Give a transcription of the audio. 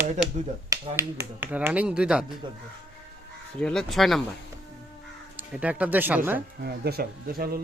এটা দুই দাঁত, রানিং দুই দাঁত। এটা রানিং দুই দাঁত। দুই দাঁত বয়স। সিরিয়ালের 6 নাম্বার। এটা একটা দেশাল না? হ্যাঁ, দেশাল। দেশাল।